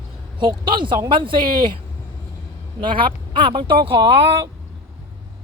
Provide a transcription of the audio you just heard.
6 ต้น2,400นะครับบางโตขอ